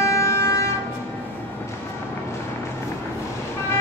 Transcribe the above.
(no speech)